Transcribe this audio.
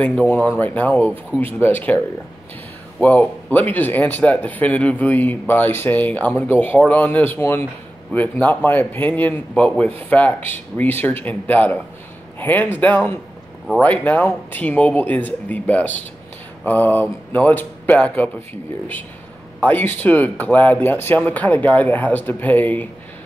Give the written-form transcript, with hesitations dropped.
Thing going on right now of who's the best carrier. Well, let me just answer that definitively by saying I'm going to go hard on this one with not my opinion, but with facts, research, and data. Hands down, right now, T-Mobile is the best. Now let's back up a few years. I used to gladly, see, I'm the kind of guy that has to pay.